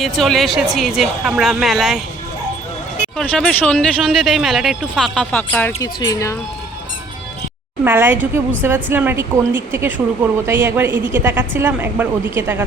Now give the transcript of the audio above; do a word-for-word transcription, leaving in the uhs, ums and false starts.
চলে এসেছি যে আমরা মেলায়। এখন সবে সন্ধে সন্ধে, তাই মেলাটা একটু ফাঁকা ফাঁকা, আর কিছুই না। মেলায় ঢুকে বুঝতে পারছিলাম না ঠিক কোন দিক থেকে শুরু করব, তাই একবার এদিকে তাকাচ্ছিলাম, একবার ওদিকে তাকাচ্ছিলাম।